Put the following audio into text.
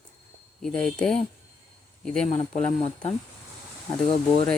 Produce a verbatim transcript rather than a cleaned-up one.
ఇదైతే ఇదే మన పొలం మొత్తం. అదిగో బోర్.